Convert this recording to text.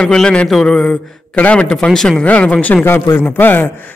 கோயிலில் நேற்று ஒரு கிடா வெட்டு ஃபங்க்ஷன் இருந்தது. அந்த ஃபங்க்ஷனுக்காக போயிருந்தப்ப.